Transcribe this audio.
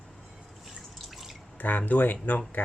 ตามด้วยน่องไก่